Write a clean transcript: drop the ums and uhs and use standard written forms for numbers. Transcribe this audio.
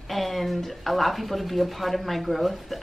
And allow people to be a part of my growth.